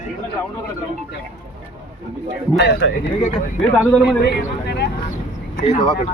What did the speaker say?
चालू चालू मध्ये.